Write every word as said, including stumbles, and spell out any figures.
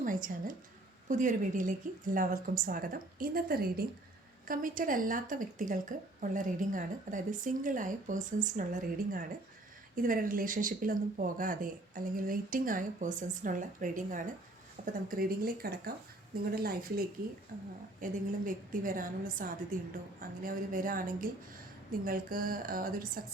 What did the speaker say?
My channel. പുതിയൊരു വീഡിയോയിലേക്ക് എല്ലാവർക്കും സ്വാഗതം. ഇന്നത്തെ റീഡിംഗ് കമ്മിറ്റഡ് അല്ലാത്ത വ്യക്തികൾക്ക് ഉള്ള റീഡിംഗ് ആണ്. അതായത് സിംഗിളായ പേഴ്സൺസിനുള്ള റീഡിംഗ് ആണ്. ഇതുവരെ റിലേഷൻഷിപ്പിലൊന്നും പോകാതെ അല്ലെങ്കിൽ വെയിറ്റിംഗ് ആയ പേഴ്സൺസിനുള്ള റീഡിംഗ് ആണ്. അപ്പോൾ നമുക്ക് റീഡിങ്ങിലേക്ക് കടക്കാം. നിങ്ങളുടെ ലൈഫിലേക്ക് ഏതെങ്കിലും വ്യക്തി വരാനുള്ള സാധ്യതയുണ്ടോ? അങ്ങനെ അവർ വരാണെങ്കിൽ നിങ്ങൾക്ക് അതൊരു സക്സസ്.